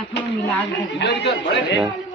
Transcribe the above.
मिला।